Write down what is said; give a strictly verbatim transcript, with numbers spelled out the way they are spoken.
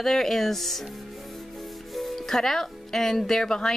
Other is cut out, and they're behind.